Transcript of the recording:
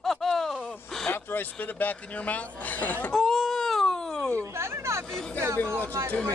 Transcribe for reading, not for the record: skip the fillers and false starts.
After I spit it back in your mouth? Ooh! You better not be. You've been watching too many.